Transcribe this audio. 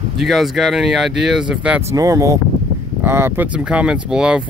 You guys got any ideas if that's normal? Put some comments below.